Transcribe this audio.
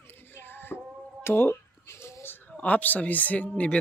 तो आप सभी से निवेदन।